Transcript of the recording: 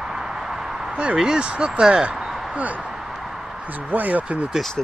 There he is, up there. Right. He's way up in the distance.